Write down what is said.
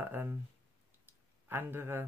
andere.